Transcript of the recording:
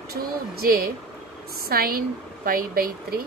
2j sin pi by 3.